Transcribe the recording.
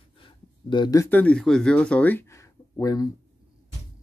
The distance is equal to 0, sorry, when